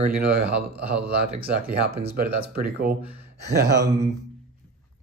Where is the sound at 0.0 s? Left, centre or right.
Right.